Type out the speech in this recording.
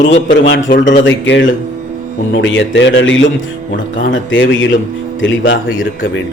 முருகப்பெருமான் சொல்றதை கேளு. உன்னுடைய தேடலிலும் உனக்கான தேவையிலும் தெளிவாக இருக்க வேண்டும்.